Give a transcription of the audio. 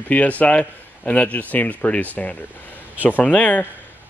PSI, and that just seems pretty standard. So from there,